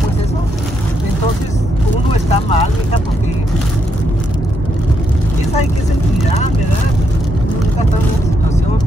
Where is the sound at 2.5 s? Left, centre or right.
Centre.